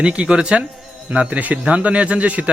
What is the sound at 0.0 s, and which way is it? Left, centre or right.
A man's voice, right.